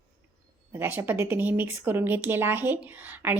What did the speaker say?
बघा, अशा पद्धतीने हे मिक्स करून घेतलेलं आहे आणि.